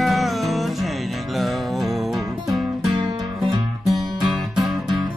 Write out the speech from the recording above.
Changing glow.